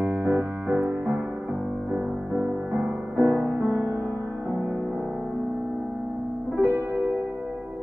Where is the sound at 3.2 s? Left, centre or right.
Right.